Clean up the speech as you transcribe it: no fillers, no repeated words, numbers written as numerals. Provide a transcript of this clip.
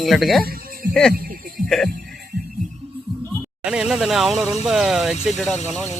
எங்களாட்டுக்கு. ஆனால் என்ன தானே, அவனும் ரொம்ப எக்ஸைட்டடாக இருக்கணும்.